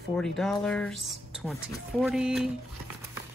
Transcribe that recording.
$40, 20, 40.